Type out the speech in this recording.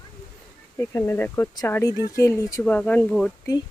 এখানে দেখো চারিদিকে লিচু বাগান ভর্তি।